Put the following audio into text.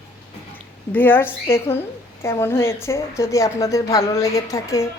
Viewers, দেখুন কেমন হয়েছে। যদি আপনাদের ভালো লেগে থাকে।